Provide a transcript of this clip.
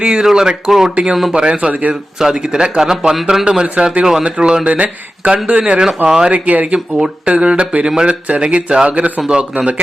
രീതിയിലുള്ള record voting ഒന്നും പറയാൻ സാധിക്കത്തില്ല. കാരണം 12 മത്സരാർത്ഥികൾ വന്നിട്ടുള്ളതുകൊണ്ട് തന്നെ കണ്ടു തന്നെ അറിയണം ആരൊക്കെയായിരിക്കും വോട്ടുകളുടെ പെരുമഴ അല്ലെങ്കിൽ ചാകര സ്വന്തമാക്കുന്നതൊക്കെ.